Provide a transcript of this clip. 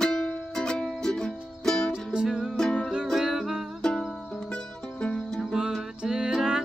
Looked into the river, and what did I